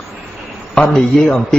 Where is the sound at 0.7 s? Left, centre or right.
Centre.